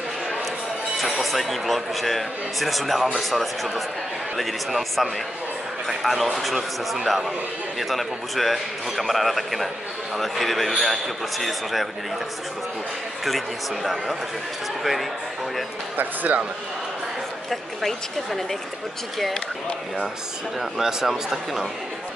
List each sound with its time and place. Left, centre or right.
0.9 s speech: centre
14.8 s speech: centre
16.0 s speech: right
17.5 s speech: centre
20.7 s speech: centre